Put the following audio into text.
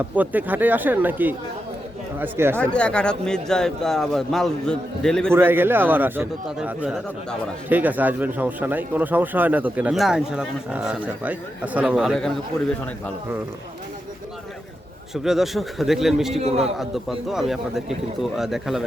প্রত্যেক হাটেই আসেন নাকি আজকে আসেন? হয়তো এক হাত মিট যায়, আবার মাল ডেলিভারি ফুরায় গেলে আবার আসেন। যত তাড়াতাড়ি ফুরায় যায় তত আবার আসেন। ঠিক আছে, আসবেন, সমস্যা নাই। কোনো সমস্যা হয় না তো কেনা? না, ইনশাল্লাহ কোনো সমস্যা নাই। আচ্ছা ভাই, আসসালামু আলাইকুম। ভালো, এখানকার পরিবেশ অনেক ভালো। সুপ্রিয় দর্শক, দেখলেন মিষ্টি কুমড়ার আদ্যপাদ্য। আমি আপনাদেরকে কিন্তু দেখালাম।